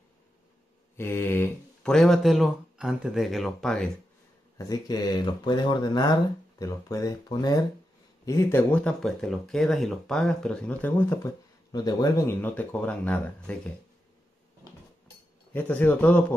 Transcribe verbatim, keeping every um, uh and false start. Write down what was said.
Eh, pruébatelos antes de que los pagues. Así que los puedes ordenar, te los puedes poner. Y si te gustan, pues te los quedas y los pagas. Pero si no te gusta, pues los devuelven y no te cobran nada. Así que esto ha sido todo por